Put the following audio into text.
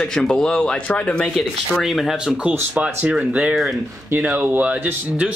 Section below. I tried to make it extreme and have some cool spots here and there, and, you know, just do